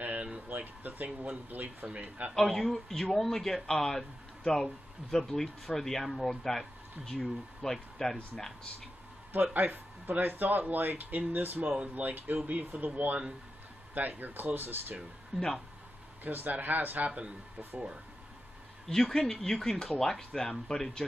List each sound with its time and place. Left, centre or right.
0.0 s a sound: right
0.5 s a man's voice: right
2.3 s speech: centre
5.1 s speech: centre
9.3 s speech: right
11.6 s a man's voice: centre
11.9 s speech: right
16.3 s speech: right
18.9 s speech: centre